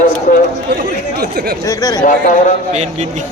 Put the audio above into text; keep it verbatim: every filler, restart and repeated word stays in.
वातावरण. पेन बिन.